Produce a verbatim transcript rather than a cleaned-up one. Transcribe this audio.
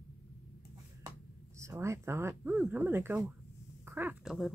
So I thought, hmm, I'm gonna go craft a little.